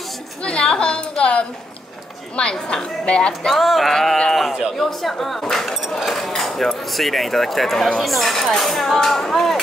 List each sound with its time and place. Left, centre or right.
0.4 s a sound: left
3.1 s speech: left
3.4 s speech: centre